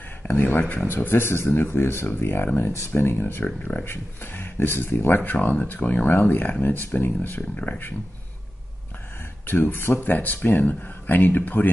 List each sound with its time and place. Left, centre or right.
0.2 s speech: left
9.5 s speech: left